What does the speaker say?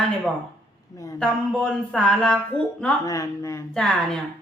นี่บอก แม่น ตำบลสาราคุเนาะ แม่นแม่น จ้าเนี่ย